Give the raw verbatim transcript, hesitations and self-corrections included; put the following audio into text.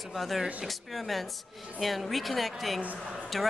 Of other experiments in reconnecting directly.